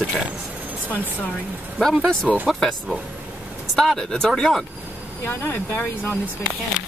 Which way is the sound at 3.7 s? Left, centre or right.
Centre.